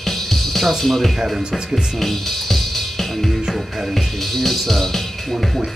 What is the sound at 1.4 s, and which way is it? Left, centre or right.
Speech, centre.